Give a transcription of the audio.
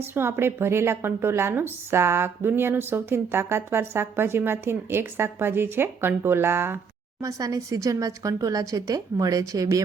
શું આપણે ભરેલા કંટોલાનું શાક. દુનિયાનું સૌથી તાકાતવાર શાકભાજીમાંથી એક શાકભાજી છે કંટોલા. ચોમાસાની સિઝનમાં જ કંટોલા છે તે મળે છે. બે.